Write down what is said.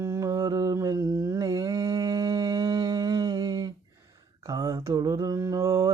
ഒരു മിന്നേ കാത്തുളുരുന്നോ.